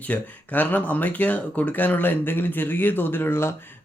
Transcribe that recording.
കാരണം അമ്മയ്ക്ക് കൊടുക്കാനുള്ള എന്തെങ്കിലും ചെറിയ തോതിലുള്ള